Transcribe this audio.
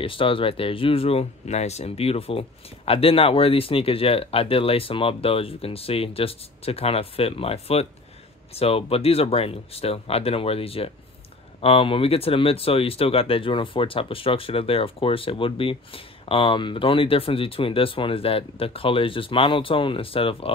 Your studs right there as usual, nice and beautiful. I did not wear these sneakers yet. I did lace them up though, as you can see, just to kind of fit my foot. So, but these are brand new still. I didn't wear these yet. When we get to the midsole, you still got that Jordan 4 type of structure there. Of course, it would be. But the only difference between this one is that the color is just monotone instead of